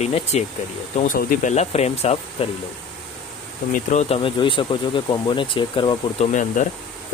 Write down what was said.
Check કરીએ. તો હું સૌથી પહેલાં ફ્રેમ સાફ કરી લઉં. તો મિત્રો, તમે જોઈ શકો છો કે કોમ્બોને ચેક કરવા પૂરતો મેં અંદર